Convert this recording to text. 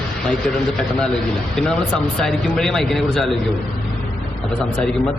Mic കിട്ടുന്നത് പെട്ടെന്ന് ആലോചിക്കില്ല. പിന്നെ നമ്മൾ സംസാരിക്കുമ്പോഴേ മൈക്കിനെ കുറിച്ച് ആലോചിക്കുള്ളൂ. അപ്പോൾ സംസാരിക്കുമ്പോൾ.